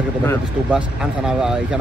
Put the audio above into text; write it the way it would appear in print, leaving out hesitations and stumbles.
Για το παιχνίδι της Τούμπας, αν θα είχε.